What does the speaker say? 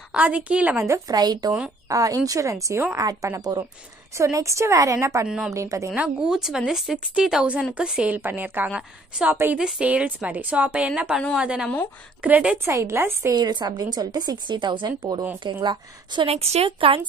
அது கீழே வந்து ஃப்ரைட்டும் இன்சூரன்ஸையும் ஆட் பண்ண போகிறோம். ஸோ நெக்ஸ்ட்டு வேறு என்ன பண்ணணும் அப்படின்னு பார்த்தீங்கன்னா, கூட்ஸ் வந்து 60,000க்கு சேல் பண்ணியிருக்காங்க. ஸோ அப்போ இது சேல்ஸ் மாதிரி. ஸோ அப்போ என்ன பண்ணுவோம், அதை நம்ம கிரெடிட் சைடில் சேல்ஸ் அப்படின்னு சொல்லிட்டு 60,000 போடுவோம். ஓகேங்களா? So next.